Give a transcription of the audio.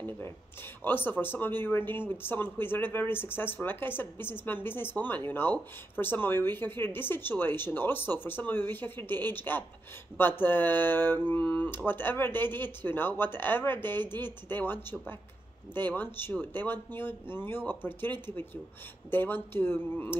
Anywhere. Also, for some of you, you are dealing with someone who is very, very successful. Like I said, businessman, businesswoman, you know. For some of you, we have here this situation. Also, for some of you, we have here the age gap. But whatever they did, you know, whatever they did, they want you back. They want you. They want new opportunity with you. They want to